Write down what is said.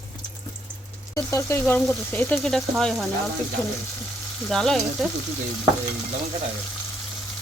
তরকারি গরম করতেছে, এই তরকারিটা খাওয়াই হয় না, অল্প একটু জাল হয়ে গেছে। লবণ কাটা হয়ে গেছে।